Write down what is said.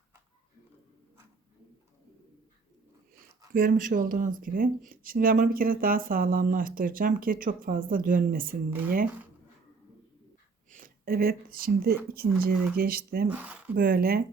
Görmüş olduğunuz gibi. Şimdi ben bunu bir kere daha sağlamlaştıracağım ki çok fazla dönmesin diye. Evet, şimdi ikinciye de geçtim. Böyle.